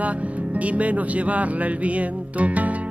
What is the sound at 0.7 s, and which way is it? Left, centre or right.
Speech, right.